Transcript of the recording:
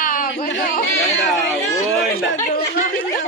Govinda Govinda.